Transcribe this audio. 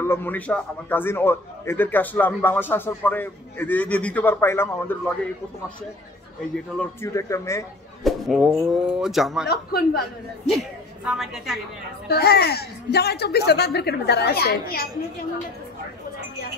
হলো মনীষা, আমার কাজিন। ও এদেরকে আসলে আমি বাংলাদেশে আসার পরে এদের দিয়ে দ্বিতীয়বার পাইলাম, আমাদের ব্লগে এই প্রথম আসছে। এই যে এটা হলো কিউট একটা মেয়ে। ও জামাই লক্ষণ ভালো না। হ্যাঁ, জামাই 24টা দাঁত বের করে দাঁড়ায় আছে। আপনি কেমন?